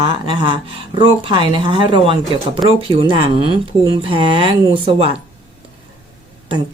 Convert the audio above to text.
นะคะ โรคภัยนะคะให้ระวังเกี่ยวกับโรคผิวหนัง ภูมิแพ้ งูสวัด ต